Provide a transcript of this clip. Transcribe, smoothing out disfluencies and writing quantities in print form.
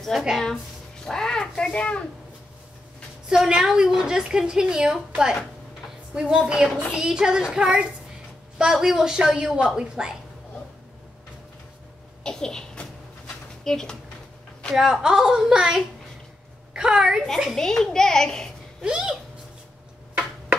Okay. Now. Wow, go down. So now we will just continue, but we won't be able to see each other's cards, but we will show you what we play. Okay. Your turn. Draw all of my cards. That's a big deck. Me?